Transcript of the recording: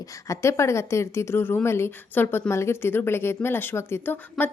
ಅತ್ತೆ ಪಾಡಿಗೆ ಅತ್ತೆ ಇರ್ತಿದ್ರು ರೂಮಲ್ಲಿ, ಸ್ವಲ್ಪ ಹೊತ್ತು ಮಲಗಿರ್ತಿದ್ರು. ಬೆಳಗ್ಗೆ ಎದ್ಮೇಲೆ ಹಶ್ವಾಗ್ತಿತ್ತು. ಮತ್ತು.